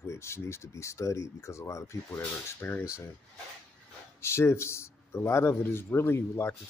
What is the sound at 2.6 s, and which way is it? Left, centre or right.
Speech, left.